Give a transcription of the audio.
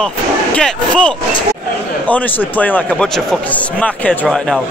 Off. Get fucked! Honestly playing like a bunch of fucking smackheads right now.